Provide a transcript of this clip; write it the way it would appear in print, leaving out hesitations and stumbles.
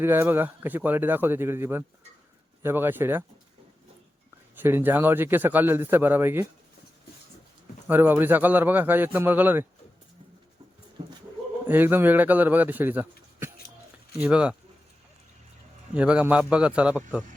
गाय बघा कशी क्वालिटी दाखवते तिकडे ती पण. हे बघा शेळ्या, शेळींच्या अंगावरचे केस काढलेले दिसतंय बऱ्यापैकी. अरे बाबरीचा कलर बघा काय एक नंबर कलर आहे, एकदम वेगळा कलर बघा त्या शेळीचा. हे बघा, हे बघा, माप बघा, चला फक्त.